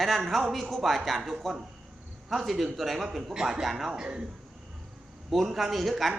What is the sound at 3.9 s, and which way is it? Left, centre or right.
Speech, centre.